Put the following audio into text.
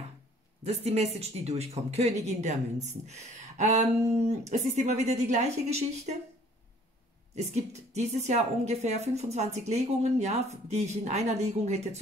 Das ist die Message, die durchkommt. Königin der Münzen. Es ist immer wieder die gleiche Geschichte. Es gibt dieses Jahr ungefähr 25 Legungen, ja, die ich in einer Legung hätte.